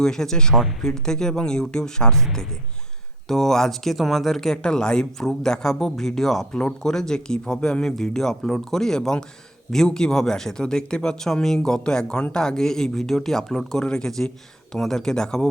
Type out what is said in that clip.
এসেছে short feed থেকে এবং ইউটিউব সার্চ থেকে। তো আজকে তোমাদেরকে একটা লাইভ প্রুফ দেখাবো ভিডিও আপলোড করে, যে কীভাবে আমি ভিডিও আপলোড করি এবং ভিউ কীভাবে আসে। তো দেখতে পাচ্ছ আমি গত 1 ঘন্টা আগে এই ভিডিওটি আপলোড করে রেখেছি, তোমাদেরকে দেখাবো।